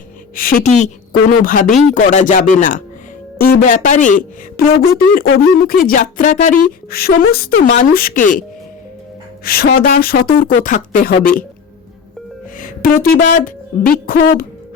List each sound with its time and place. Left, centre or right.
0.3 s a woman's voice: left
12.5 s speech: left